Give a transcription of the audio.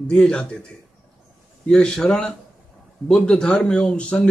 दिए जाते थे। ये शरण बुद्ध धर्म एवं संघ।